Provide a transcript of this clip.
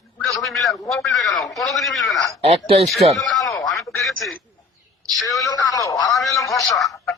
দুটা ছবি মিলান, কোথাও মিলবে কেন? কোনোদিনই মিলবে না। একটা স্টার। কালো, আমি তো দেখেছি, সে হলো কালো আর আমি হলাম ফর্সা।